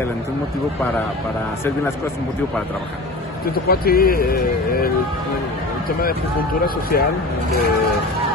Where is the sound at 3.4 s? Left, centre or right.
Left.